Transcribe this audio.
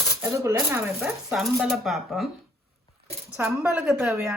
அதுக்குள்ளே நாம் இப்போ சம்பலை பார்ப்போம். சம்பலுக்கு தேவையான